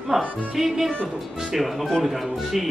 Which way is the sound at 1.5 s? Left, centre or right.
Centre.